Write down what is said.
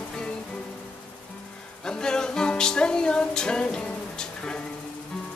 And their locks they are turning to grey.